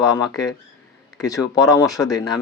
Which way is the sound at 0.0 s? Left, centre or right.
Centre.